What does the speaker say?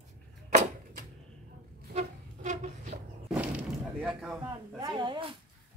Dale, ya acabó. Ya, ya, ya.